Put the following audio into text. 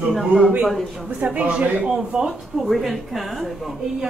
Oui, vous savez, on vote pour quelqu'un et il y a